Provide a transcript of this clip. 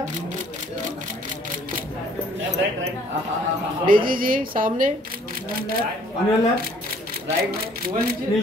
Daisy जी सामने। Right में।